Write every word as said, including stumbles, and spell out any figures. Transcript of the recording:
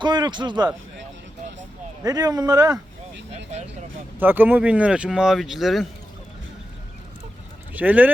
Kuyruksuzlar. Ne diyorsun bunlara? Takımı bin lira şu mavicilerin. Şeyleri.